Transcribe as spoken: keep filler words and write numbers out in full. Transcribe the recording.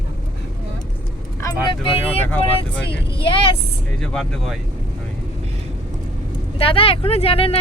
আমরা বেরিয়ে পড়েছি। ইয়েস। এই যে বার্থডে বয় আমি। দাদা এখনো জানে না।